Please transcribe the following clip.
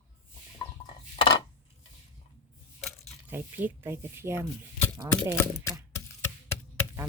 ใส่พริก ใส่กระเทียม หอมแดงค่ะ ต